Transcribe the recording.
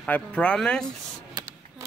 I promise.